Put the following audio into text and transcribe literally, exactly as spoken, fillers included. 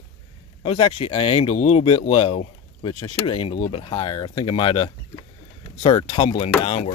I was actually, I aimed a little bit low, which I should have aimed a little bit higher. I think I might have started tumbling downward.